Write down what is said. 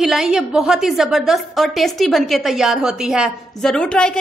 खिलाएं, ये बहुत ही जबरदस्त और टेस्टी बनके तैयार होती है। जरूर ट्राई।